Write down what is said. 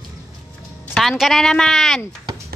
Saan ka na naman?